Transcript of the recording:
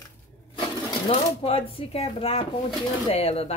Não pode se quebrar a pontinha dela, da